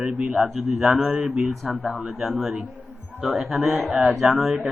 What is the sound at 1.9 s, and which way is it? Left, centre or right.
Speech, right.